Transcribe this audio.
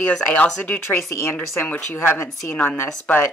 I also do Tracy Anderson, which you haven't seen on this, but